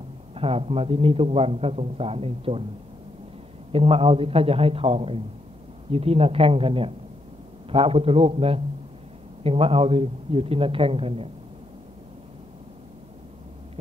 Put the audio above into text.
หาบมาที่นี่ทุกวันข้าสงสารเองจน เองมาเอาสิข้าจะให้ทองเอง อยู่ที่หน้าแข้งกันเนี่ย พระพุทธรูปนะ เองมาเอาสิอยู่ที่หน้าแข้งกันเนี่ย